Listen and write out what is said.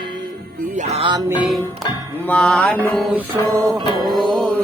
আমি মানুষ।